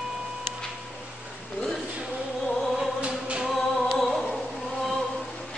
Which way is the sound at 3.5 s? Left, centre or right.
Centre.